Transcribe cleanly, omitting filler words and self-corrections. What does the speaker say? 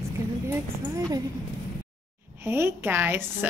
It's gonna be exciting. Hey guys, so